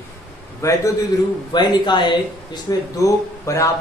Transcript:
वैद्युत द्विध्रुव वह निकाय है जिसमें दो बराबर।